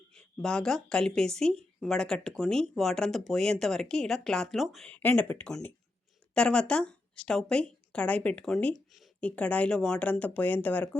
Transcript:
బాగా కలిపేసి వడకట్టుకొని వాటర్ అంతా పోయేంత వరకు ఇలా క్లాత్లో ఎండపెట్టుకోండి. తర్వాత స్టవ్ పై కడాయి పెట్టుకోండి. ఈ కడాయిలో వాటర్ అంతా పోయేంత వరకు.